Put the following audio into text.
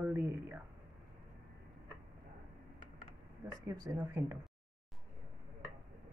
The area. This gives enough hint of.